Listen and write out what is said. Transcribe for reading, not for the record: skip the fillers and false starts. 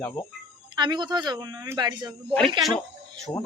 যাবো। আমি কোথাও যাবো না, আমি বাড়ি যাবো। বল কেন? শোন।